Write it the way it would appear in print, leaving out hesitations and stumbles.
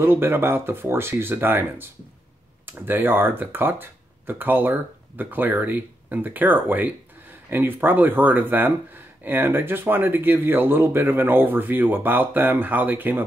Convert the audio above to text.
Little bit about the 4 C's of diamonds. They are the cut, the color, the clarity, and the carat weight. And you've probably heard of them. And I just wanted to give you a little bit of an overview about them, how they came